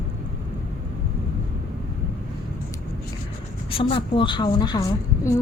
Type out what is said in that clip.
สำหรับตัวเขานะคะ